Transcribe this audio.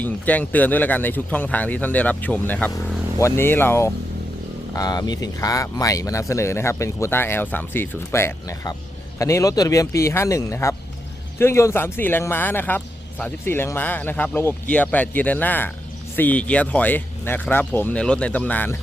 แจ้งเตือนด้วยละกันในทุกช่องทางที่ท่านได้รับชมนะครับ วันนี้เรา มีสินค้าใหม่มานำเสนอนะครับ เป็นคูโบต้า L 3408นะครับคันนี้รถจดทะเบียนปี 51 นะครับ เครื่องยนต์ 34 แรงม้านะครับ 34 แรงม้านะครับ ระบบเกียร์ 8 เกียร์เดินหน้า 4 เกียร์ถอยนะครับผมในรถในตำนาน